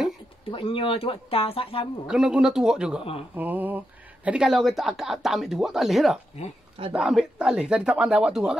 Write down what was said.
Tuak nyo, tuak ta sama. Kena guna tuak juga. Oh. Jadi kalau orang tak ambil tuak tak boleh tak? Tak ambil tak boleh. Tadi tak pandai buat tuak.